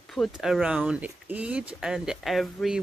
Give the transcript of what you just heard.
Put around each and every